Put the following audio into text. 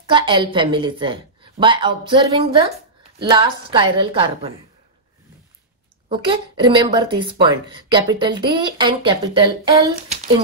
का L फॅमिलीचा आहे, by observing the last chiral carbon. Okay, remember this point, capital D and capital L.